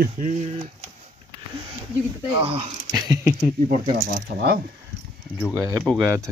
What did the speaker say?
Yo quítate. Ah, ¿y por qué no has abajo? Yo qué, porque hasta